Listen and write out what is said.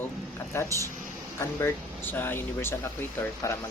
Attach, convert sa universal actuator para.